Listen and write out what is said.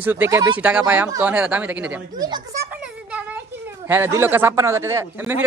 থেকে বেশি টাকা পাইয়াম তখন হ্যাঁ দামিটা কিনে দেম। হ্যাঁ 2,56,000 টাকা।